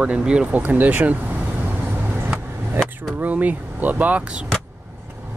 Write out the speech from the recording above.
In beautiful condition. Extra roomy glove box.